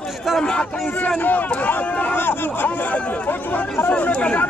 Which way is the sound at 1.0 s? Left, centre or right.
Left.